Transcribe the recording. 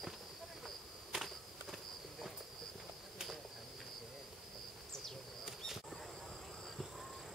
근데.